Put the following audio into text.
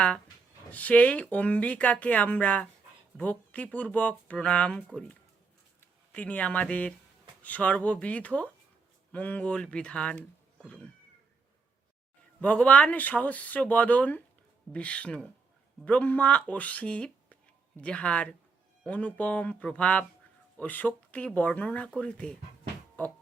সেই অম্বিকাকে আমরা ভক্তিপূর্বক প্রণাম করি। তিনি আমাদের সর্ববিধ মঙ্গল বিধান করুন। ভগবান সহস্রবদন বিষ্ণু, ব্রহ্মা ও শিব যাহার অনুপম প্রভাব ও শক্তি বর্ণনা করিতে।